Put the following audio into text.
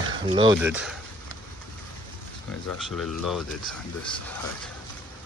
Loaded. It's actually loaded on this side.